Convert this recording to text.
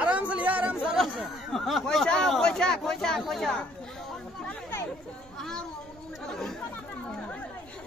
आराम से लिया, आराम से, आराम से। खोइछा, खोइछा, खोइछा, खोइछा।